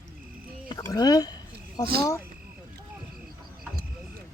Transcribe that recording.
이거를 퍼서.